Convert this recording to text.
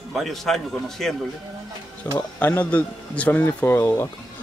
Varios años conociéndole. So I know this family for